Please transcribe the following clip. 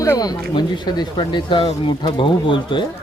मंजुषा देशपांडेचा मोठा भाऊ बोलतोय.